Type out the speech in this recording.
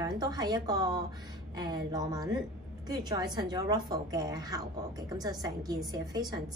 都係一個螺紋，跟住再襯咗 ruffle 嘅效果嘅，咁就成件事係非常之。